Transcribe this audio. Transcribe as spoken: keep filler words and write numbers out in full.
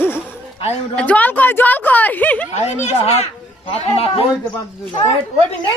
I am জল কই, জল কই? I am the হাত হাত মাখন। ওয়েটিং।